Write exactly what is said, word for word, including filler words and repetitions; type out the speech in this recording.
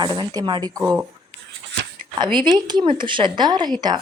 ಮಾಡುವಂತೆ ಮಾಡಿಕೋ. ಅವಿವೇಕಿ ಮತ್ತು ಶ್ರದ್ಧಾರಹಿತ.